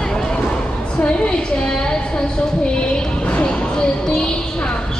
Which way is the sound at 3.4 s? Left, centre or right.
Left.